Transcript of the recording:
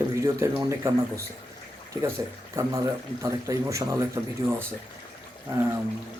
ভিডিওতে আমি অনেক কান্না করছি, ঠিক আছে। কান্নার তার একটা ইমোশনাল একটা ভিডিও আছে।